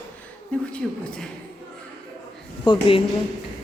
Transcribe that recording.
Не хотів бути. Побігли.